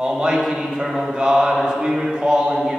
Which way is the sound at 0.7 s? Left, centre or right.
Centre.